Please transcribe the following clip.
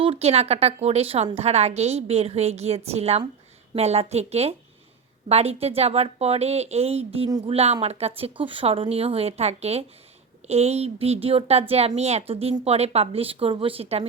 কেনাকাটা করে সন্ধ্যার আগেই বের হয়ে গিয়েছিলাম মেলা থেকে। বাড়িতে যাবার পরে এই দিনগুলো আমার কাছে খুব স্মরণীয় হয়ে থাকে। এই ভিডিওটা যে আমি এতদিন পরে পাবলিশ করব সেটা আমি।